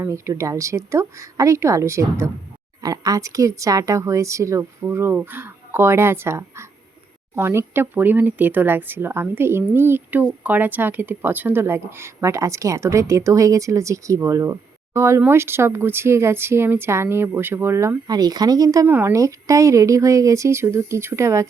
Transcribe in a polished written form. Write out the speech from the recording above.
একটু ডাল সেদ্ধ আর একটু আলু সেদ্ধ। আর আজকের চাটা হয়েছিল পুরো কড়া চা, অনেকটা পরিমাণে তেতো লাগছিল। আমি তো এমনিই একটু কড়া চা খেতে পছন্দ লাগে, বাট আজকে এতটাই তেতো হয়ে গেছিলো যে কী বলবো। অলমোস্ট সব গুছিয়ে গেছি, আমি চা নিয়ে বসে পড়লাম। আর এখানে কিন্তু আমি অনেকটাই রেডি হয়ে গেছি, শুধু কিছুটা বাকি।